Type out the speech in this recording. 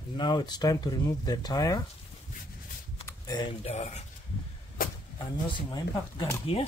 Now it's time to remove the tire, and I'm using my impact gun here.